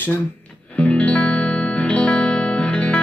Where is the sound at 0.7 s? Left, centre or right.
Left.